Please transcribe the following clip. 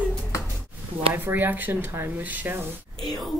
Live reaction time with Shell. Ew.